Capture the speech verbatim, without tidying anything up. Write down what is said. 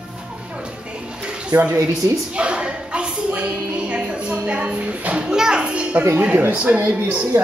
I don't care what you think. Do you want to do A B Cs? Yeah, I see what you mean. I feel so bad for you. No. Okay, you do it. You sing A B C.